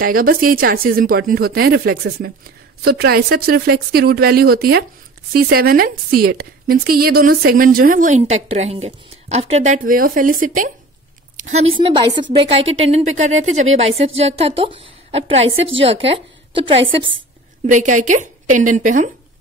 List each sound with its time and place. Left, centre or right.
0.0 s a woman's voice: right
17.6 s a woman's voice: right